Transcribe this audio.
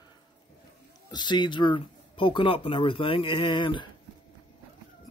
The seeds were poking up and everything, and